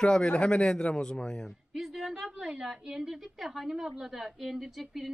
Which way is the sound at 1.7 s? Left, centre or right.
Centre.